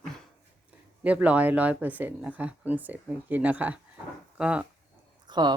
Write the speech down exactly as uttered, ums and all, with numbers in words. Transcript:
เรียบร้อยร้อยเปอร์เซ็นต์นะคะ เพิ่งเสร็จเมื่อกี้นะคะ ก็ ขอ